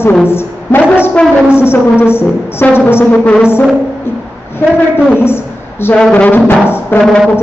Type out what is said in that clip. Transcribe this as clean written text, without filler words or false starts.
Mas não escondendo se isso acontecer. Só de você reconhecer e reverter isso já é um grande passo para não acontecer.